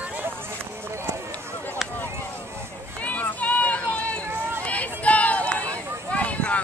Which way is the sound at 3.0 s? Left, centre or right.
Left.